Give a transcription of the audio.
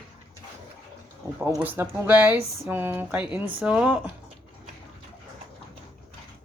Paubos na po guys, yung kay Inso.